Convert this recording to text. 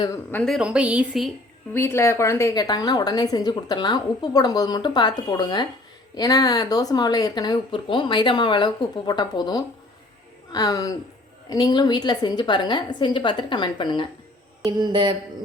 வந்து ரொம்ப ஈஸி. வீட்டில் குழந்தைய கேட்டாங்கன்னா உடனே செஞ்சு கொடுத்துடலாம். உப்பு போடும்போது மட்டும் பார்த்து போடுங்க. ஏன்னா தோசை மாவில் ஏற்கனவே உப்பு இருக்கும். மைதா மாவு அளவுக்கு உப்பு போட்டால் போதும். நீங்களும் வீட்டில் செஞ்சு பாருங்கள். செஞ்சு பார்த்துட்டு கமெண்ட் பண்ணுங்கள். இந்த